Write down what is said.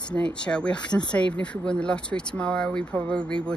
Nature. We often say even if we won the lottery tomorrow, we probably